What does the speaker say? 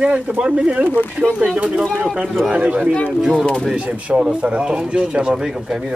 اعتبار می‌گیره، شام پیدا نگاه می‌کنم. جور میشه انشالله. سر تخم چیچه ما میگم که.